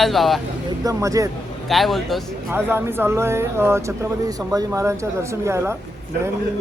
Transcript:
बाबा. एकदम मजेत. काय बोलतोस? आज आम्ही चाललोय छत्रपती संभाजी महाराजांच्या दर्शन घ्यायला. नयन.